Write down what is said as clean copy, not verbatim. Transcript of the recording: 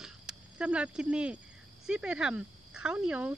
สำหรับคลิปนี้สิไปทำข้าวเหนียว